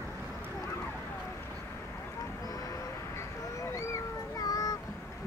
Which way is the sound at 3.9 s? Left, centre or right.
Left.